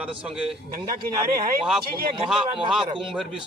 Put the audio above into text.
আপনাদের সঙ্গে गंगा किनारे है। মহাকুম্ভের।